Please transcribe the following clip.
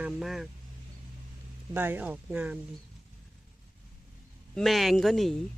ามมาก ใบออกงามดี แมงก็หนี